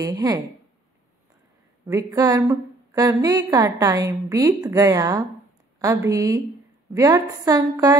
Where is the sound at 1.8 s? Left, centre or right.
Centre.